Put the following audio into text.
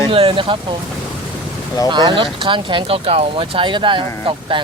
เลยนะครับผม เราไป หารถคันแข็งเก่าๆมาใช้ก็ได้ครับตกแต่ง